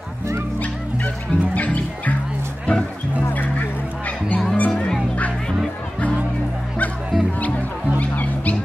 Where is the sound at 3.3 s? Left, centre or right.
Left.